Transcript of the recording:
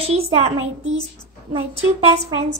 That my two best friends.